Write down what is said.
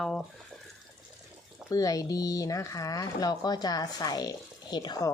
เปื่อยดีนะคะ เราก็จะใส่เห็ดหอม